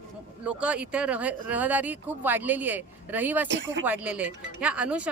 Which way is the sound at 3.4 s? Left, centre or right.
Right.